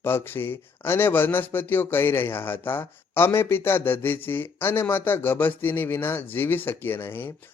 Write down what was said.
પક્ષી અને વનસ્પતિઓ કહી રહ્યા હતા, અમે પિતા દધીચી અને માતા ગભસ્તીની વિના જીવી શકીએ નહીં.